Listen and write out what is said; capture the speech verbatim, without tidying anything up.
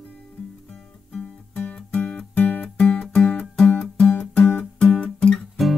(no speech)